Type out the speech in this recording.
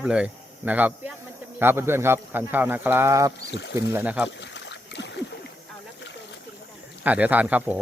เลยนะครับ ครับเพื่อนๆครับทานข้าวนะครับสุดฟินเลยนะครับ เดี๋ยวทานครับผม